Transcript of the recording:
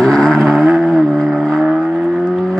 (no speech)